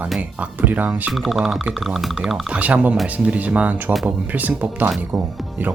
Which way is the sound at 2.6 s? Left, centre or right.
Right.